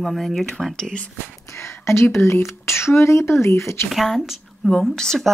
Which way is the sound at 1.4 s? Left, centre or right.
Left.